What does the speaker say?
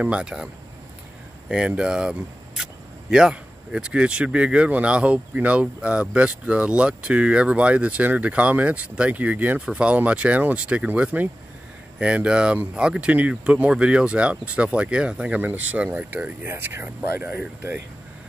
My time. And yeah, it should be a good one. I hope, you know, best luck to everybody that's entered the comments. Thank you again for following my channel and sticking with me. And I'll continue to put more videos out and stuff like that. I think I'm in the sun right there. Yeah, it's kind of bright out here today.